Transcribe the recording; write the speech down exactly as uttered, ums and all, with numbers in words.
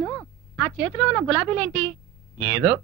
ఆ చేతిలో ఉన్న గులాబీలేంటి? ఏదో.